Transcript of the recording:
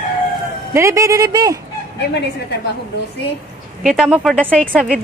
Dili be, dili be. Di man sila trabaho 12. Kita mo for the sake sa video.